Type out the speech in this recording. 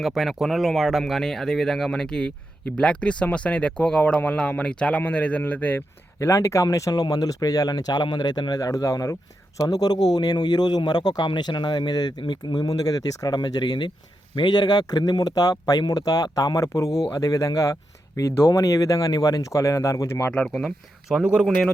పైన కొనలు మారడం కానీ, అదేవిధంగా మనకి ఈ బ్లాక్ త్రిప్స్ సమస్య అనేది ఎక్కువ కావడం వలన మనకి చాలామంది రైతులు అయితే ఎలాంటి కాంబినేషన్లో మందులు స్ప్రే చేయాలని చాలామంది రైతులు అయితే అడుగుతా ఉన్నారు. సో అందుకొరకు నేను ఈరోజు మరొక కాంబినేషన్ అనేది మీద మీ ముందుకైతే తీసుకురావడం జరిగింది. మేజర్గా క్రింది ముడత, పై ముడత, తామర పురుగు, అదేవిధంగా ఈ దోమని ఏ విధంగా నివారించుకోవాలి అనే దాని గురించి మాట్లాడుకుందాం. సో అందుకొరకు నేను